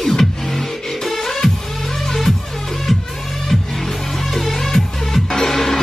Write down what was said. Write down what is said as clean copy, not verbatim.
(no speech)